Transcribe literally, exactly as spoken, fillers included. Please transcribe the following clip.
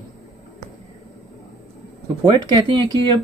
तो पोएट कहती हैं कि।